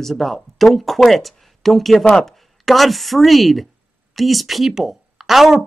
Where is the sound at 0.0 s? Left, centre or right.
Centre.